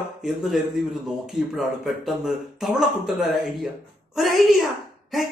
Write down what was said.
എന്ന് കരുതി ഇവര് നോക്കിയപ്പോഴാണ് പെട്ടെന്ന് തവളക്കുട്ടന്റെ ഒരു ഐഡിയ.